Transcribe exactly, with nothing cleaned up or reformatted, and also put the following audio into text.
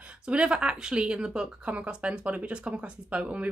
So we never actually in the book come across Ben's body, we just come across his boat and we